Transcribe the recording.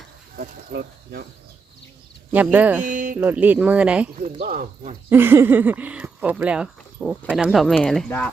รถเนาะ ยับเด้อรถรีดมือได้ ขึ้นบ่เอา ครบแล้วโอ้ไปนำเถาแม่เลย ดาบ